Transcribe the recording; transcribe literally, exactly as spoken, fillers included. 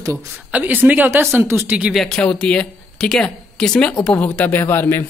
तो अब इसमें क्या होता है, संतुष्टि की व्याख्या होती है, ठीक है, किसमें, उपभोक्ता व्यवहार में।